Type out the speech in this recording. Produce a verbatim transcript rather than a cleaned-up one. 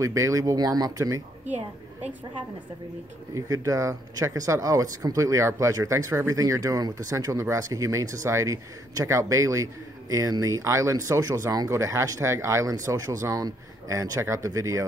Bailey will warm up to me. Yeah, thanks for having us every week. You could uh, check us out. Oh, it's completely our pleasure. Thanks for everything you're doing with the Central Nebraska Humane Society. Check out Bailey in the Island Social Zone. Go to hashtag Island Social Zone and check out the video.